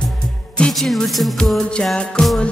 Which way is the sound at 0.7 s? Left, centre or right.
Centre.